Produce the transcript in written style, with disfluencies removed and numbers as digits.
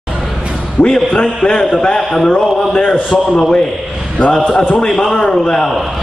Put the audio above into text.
We have drink there at the back, and they're all in there supping away. It's only mineral well.